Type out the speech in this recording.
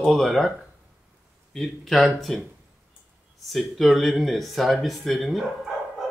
Olarak bir kentin sektörlerini, servislerini.